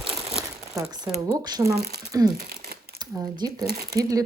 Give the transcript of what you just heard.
Так, це локшина. Діти, підлітки.